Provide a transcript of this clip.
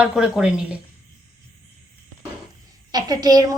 করে করে নিলে। একটা ট্রের।